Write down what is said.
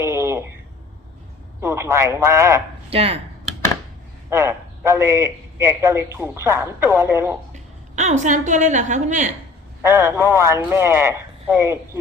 สูตรใหม่มา จ้า เออ ก็เลยแกก็เลยถูกสามตัวเลยลูก อ้าวสามตัวเลยเหรอคะคุณแม่ เออ เมื่อวานแม่ให้